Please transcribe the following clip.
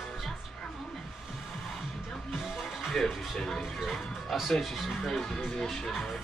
Just for a moment. You don't need Yeah, you send me, Trey. I sent you some crazy, look at this shit, Mike.